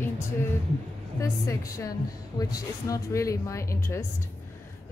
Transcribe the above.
Into this section, which is not really my interest.